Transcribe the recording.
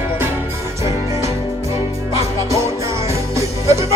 If you check me, bank account can't empty. Every